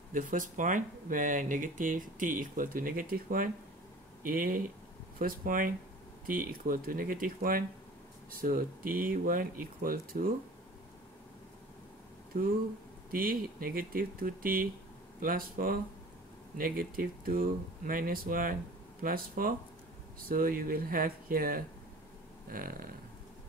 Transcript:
The first point where negative t equal to negative 1, A first point t equal to negative 1, so t1 equal to 2t negative 2t plus 4, negative 2 minus 1 plus 4. So you will have here.